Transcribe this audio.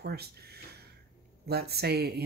Course, let's say, you